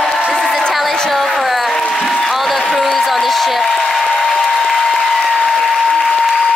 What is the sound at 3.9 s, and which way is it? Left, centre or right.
Applause, centre.